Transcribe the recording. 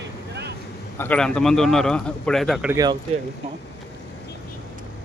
అక్కడ ఎంతమంది ఉన్నారో. ఇప్పుడైతే అక్కడికే వెళ్తున్నాం.